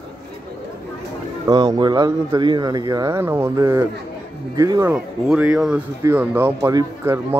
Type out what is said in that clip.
உங்கள் எல்லாருக்கும் தெரியும்னு நினைக்கிறேன். நம்ம வந்து கிரிவலம் ஊரையே வந்து சுற்றி வந்தோம். பரிகர்மா.